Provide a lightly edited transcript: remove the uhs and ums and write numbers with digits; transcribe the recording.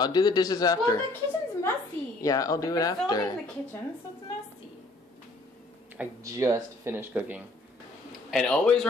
I'll do the dishes after. Well, the kitchen's messy. Yeah, I'll do it after. You're filming the kitchen, so it's messy. I just finished cooking. And always